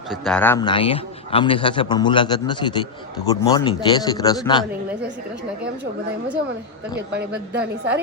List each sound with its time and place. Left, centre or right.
0.1 s a man's voice: centre
7.1 s a woman's voice: right